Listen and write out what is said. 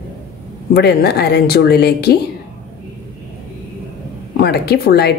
ഇവിടെ നിന്ന് അരഞ്ചുള്ളിലേക്ക് മടക്കി ഫുള്ളായിട്ട്.